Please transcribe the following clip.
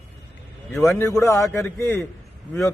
ఇవన్నీ కూడా ఆఖరికి మీ యొక్క